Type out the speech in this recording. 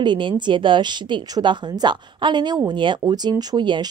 李连杰的师弟，出道很早。2005年，吴京出演。